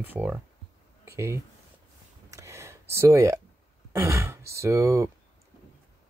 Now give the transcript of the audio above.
4. Okay, so yeah, so.